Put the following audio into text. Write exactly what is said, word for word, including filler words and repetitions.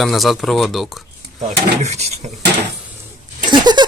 Назад проводок. Так, ключ.